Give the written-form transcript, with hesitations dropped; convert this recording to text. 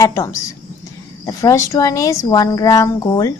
atoms. The first one is 1 gram gold.